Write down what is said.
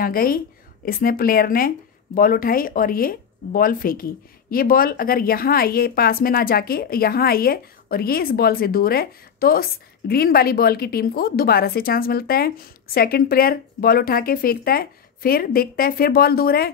गई, इसने प्लेयर ने बॉल उठाई और ये बॉल फेंकी। ये बॉल अगर यहाँ आई है, पास में ना जाके यहाँ आई है और ये इस बॉल से दूर है, तो ग्रीन वाली बॉल की टीम को दोबारा से चांस मिलता है। Second player ball उठा के फेंकता है, फिर देखता है, फिर बॉल दूर है।